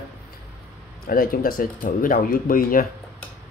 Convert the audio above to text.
Ở đây chúng ta sẽ thử cái đầu USB nha.